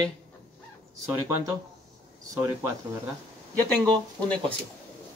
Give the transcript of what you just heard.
¿Sobre cuánto? Sobre 4, ¿verdad? Ya tengo una ecuación.